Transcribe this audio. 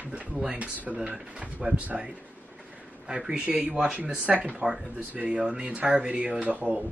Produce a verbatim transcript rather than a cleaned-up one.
The links for the website. I appreciate you watching the second part of this video and the entire video as a whole.